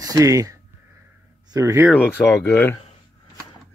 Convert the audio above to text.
See, through here looks all good.